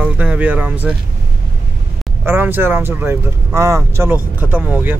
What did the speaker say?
चलते हैं अभी आराम से, आराम से, आराम से ड्राइव कर। हाँ चलो ख़त्म हो गया।